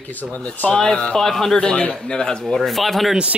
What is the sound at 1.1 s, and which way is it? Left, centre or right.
Speech, centre.